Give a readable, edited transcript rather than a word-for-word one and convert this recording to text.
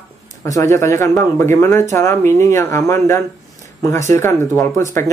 Langsung aja tanyakan, Bang, bagaimana cara mining yang aman dan menghasilkan gitu, walaupun speknya.